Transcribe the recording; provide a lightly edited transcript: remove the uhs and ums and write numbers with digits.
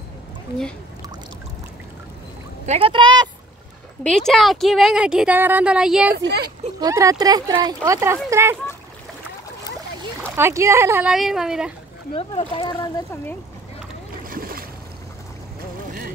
Ya. Traigo tres. Bicha, aquí ven, aquí está agarrando la Jensi. Otras tres trae, otras tres. Aquí dale a la Vilma, mira. No, pero está agarrando también.